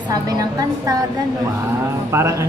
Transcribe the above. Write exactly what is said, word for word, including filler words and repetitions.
Sabi ng kanta, gano'n. Wow, parang.